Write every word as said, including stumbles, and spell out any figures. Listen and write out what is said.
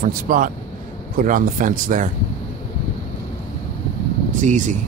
Spot, put it on the fence there. It's easy.